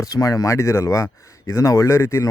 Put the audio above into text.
ಖರ್ಚು ಮಾಡಿದಿರಲ್ವ, ಇದನ್ನು ಒಳ್ಳೆ ರೀತಿಲಿ.